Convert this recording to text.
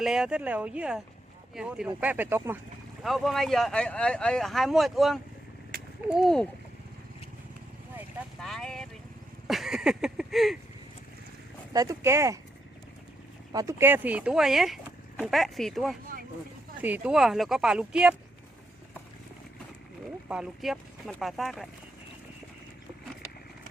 แล้วเสร็จแล้วเหยื่อเนี่ยที่ลุงแป๊ะไปตกมา เอาพอมาเยอะไอ้ไฮมวยตวง อู้ ได้ตุ๊กแก ปลาตุ๊กแกสี่ตัวเนี่ยลุงแป๊ะสี่ตัว สี่ตัวแล้วก็ปลาลูกเจี๊ยบ โอ้ปลาลูกเจี๊ยบมันปลาซากแหละ